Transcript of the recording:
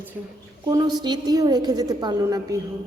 কোনো স্মৃতিও রেখে যেতে পারল না পিহু।